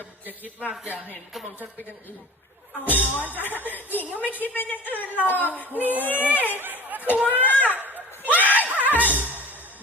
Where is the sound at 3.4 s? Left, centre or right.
Left.